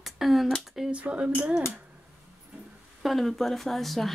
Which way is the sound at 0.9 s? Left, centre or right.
Right.